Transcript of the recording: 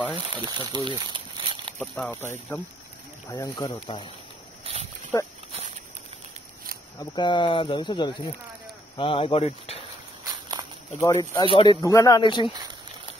है और इसका जो ये पत्ता होता है एकदम भयंकर होता है। अब कहाँ झरेछ झरेछ नि। हाँ, I got it, I got it, I got it. ढुङ्गा नहाने एकछिन।